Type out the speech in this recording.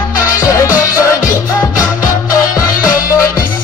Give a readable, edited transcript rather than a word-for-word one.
Joget.